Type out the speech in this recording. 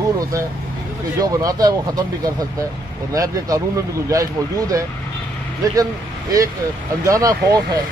होता है कि जो बनाता है वो ख़त्म भी कर सकता है और नैब के कानून में भी गुंजाइश मौजूद है, लेकिन एक अनजाना खौफ है।